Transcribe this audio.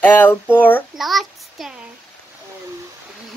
L for Lobster.